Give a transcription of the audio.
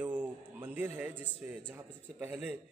वो मंदिर है जिसपे जहाँ पे सबसे पहले।